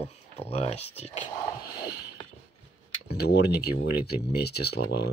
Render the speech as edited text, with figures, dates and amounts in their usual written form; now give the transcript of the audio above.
Пластик. Дворники вылиты вместе с лобовым.